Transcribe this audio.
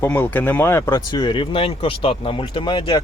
Помилки немає, працює рівненько, штатна мультимедіа.